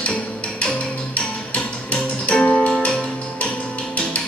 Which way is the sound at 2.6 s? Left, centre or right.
Centre.